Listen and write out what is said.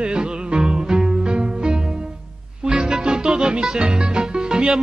De dolor. Fuiste tú todo mi ser, mi amor.